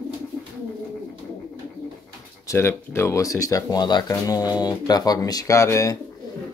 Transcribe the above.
Ce repede obosește acum dacă nu prea fac mișcare.